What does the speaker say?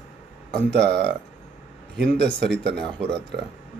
ಅಂತ ಹಿಂದೆ ಸರಿತಾನೆ ಅಹೋರಾತ್ರ.